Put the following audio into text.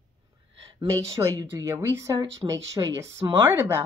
Make sure you do your research. Make sure you're smart about